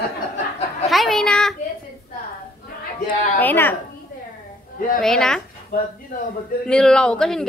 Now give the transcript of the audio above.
Hi, Reina. Yeah. Reina. Yeah, Reina. But you know, but Nws laus koj.